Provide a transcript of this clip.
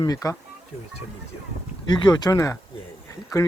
입니까? 전이죠. 6.25 전에. 예, 예.